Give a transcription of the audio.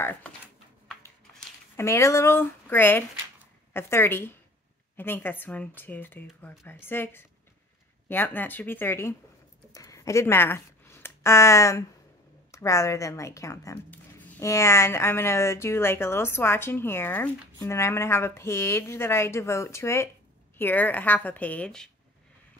I made a little grid of 30. I think that's 1, 2, 3, 4, 5, 6. Yep, that should be 30. I did math rather than like count them. And I'm gonna do like a little swatch in here, and then I'm gonna have a page that I devote to it here, a half a page.